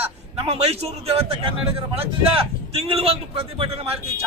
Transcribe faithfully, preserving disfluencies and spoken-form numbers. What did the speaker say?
ನಮ್ಮ ಮೈಸೂರು ದೇವತ ಕನ್ನಡಿಗರ ಬಳಗದಿಂದ ತಿಂಗಳಿಗೊಂದು ಪ್ರತಿಭಟನೆ ಮಾಡ್ತೀವಿ.